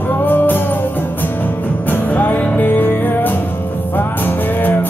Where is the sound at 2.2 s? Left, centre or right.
Left.